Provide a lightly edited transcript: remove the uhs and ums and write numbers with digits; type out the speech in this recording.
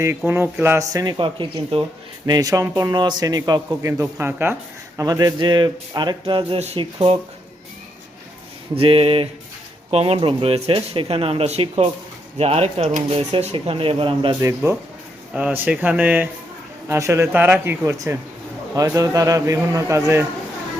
কোনো ক্লাস শ্রেণীকক্ষে কিন্তু নেই, সম্পূর্ণ শ্রেণীকক্ষ কিন্তু ফাঁকা। আমাদের যে আরেকটা যে শিক্ষক যে কমন রুম রয়েছে, সেখানে আমরা শিক্ষক যে আরেকটা রুম রয়েছে সেখানে এবার আমরা দেখব সেখানে আসলে তারা কি করছে। হয়তো তারা বিভিন্ন কাজে।